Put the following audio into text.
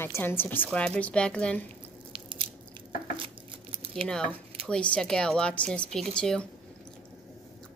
My 10 subscribers back then. You know, please check out Loch Ness Pikachu.